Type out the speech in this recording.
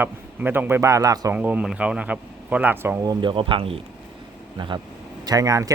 ไม่ต้องไปบ้าลาก2โอห์มเหมือนเขานะครับ เพราะลาก2โอห์มเดี๋ยวก็พังอีก นะครับ ใช้งานแค่